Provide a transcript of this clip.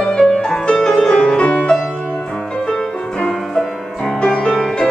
(no speech)